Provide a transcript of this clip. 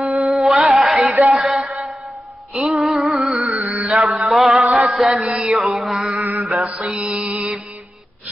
واحدة إن الله سميع بصير.